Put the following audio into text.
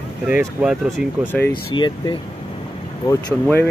3, 4, 5, 6, 7, 8, 9.